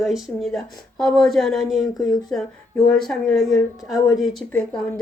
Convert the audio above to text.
있습니다. 아버지 하나님, 그 6월 3일 아버지 집회 가운데.